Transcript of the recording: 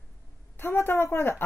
たまたまこの間。